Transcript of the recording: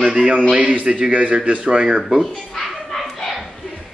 Of the young ladies that you guys are destroying her boot.